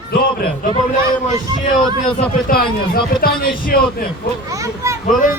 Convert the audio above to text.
Добре, додаємо ще одне запитання. Запитання ще одне. Хвилина.